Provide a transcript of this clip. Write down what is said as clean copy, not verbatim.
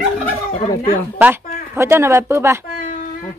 ไป พอเจ้าน่ะไปปื้อไป.